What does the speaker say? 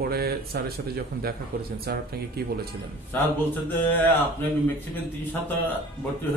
পরে স্যারের সাথে যখন দেখা করেছেন, স্যার আপনাকে কি বলেছিলেন? স্যার বলছে যে আপনি ম্যাক্সিমাম 3 সপ্তাহ ভর্তি।